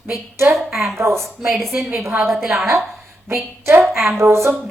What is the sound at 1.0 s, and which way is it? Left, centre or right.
Speech, right.